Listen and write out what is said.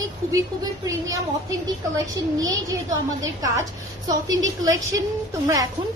খুবই খুবই premium authentic collection নিয়েই যেহেতু আমাদের কাজ, so authentic collection তোমরা এখন।